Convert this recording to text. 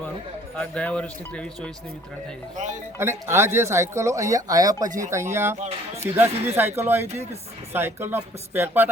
આ ગયા વર્ષની 23-24ની વિતરણ થઈ રહી છે. અને આ જે સાયકલો અહીંયા આવ્યા પછી અહીંયા સીધા સીધી સાયકલો આવી હતી કે સાયકલના સ્પેર પાર્ટ?